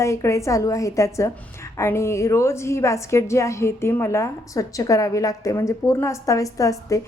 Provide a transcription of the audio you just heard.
इकडे चालू आहे त्याचं. आणि रोज ही बास्केट जी आहे ती मला स्वच्छ करावी लागते, म्हणजे पूर्ण अस्ताव्यस्त असते.